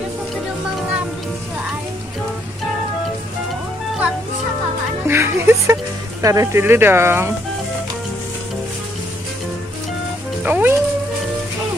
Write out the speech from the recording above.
Aku belum mengambil soal. Oh, nggak bisa kakak. Nggak bisa. Taruh dulu dong. Wing.